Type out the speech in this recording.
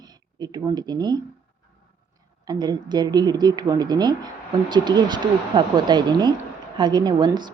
ಇಟ್ಕೊಂಡಿದ್ದೀನಿ. ಅಂದರೆ ಜರಡಿ ಹಿಡಿದು ಇಟ್ಕೊಂಡಿದ್ದೀನಿ. ಒಂದು ಚಿಟಿಕೆಯಷ್ಟು ಉಪ್ಪು ಹಾಕ್ಕೋತಾ ಇದ್ದೀನಿ. ಹಾಗೆಯೇ ಒಂದು.